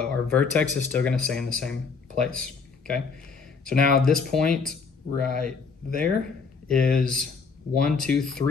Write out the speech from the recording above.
Our vertex is still going to stay in the same place, okay? So now this point right there is 1, 2, 3.